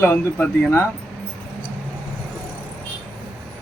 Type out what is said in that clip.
வந்து பார்த்தீங்கன்னா.